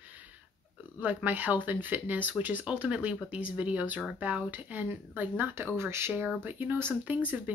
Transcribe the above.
like my health and fitness, which is ultimately what these videos are about. And like, not to overshare, but you know, some things have been